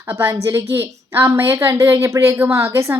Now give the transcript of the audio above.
അപ്പൊ അഞ്ജലിക്ക് ആ അമ്മയെ കണ്ടു കഴിഞ്ഞപ്പോഴേക്കും ആകെ.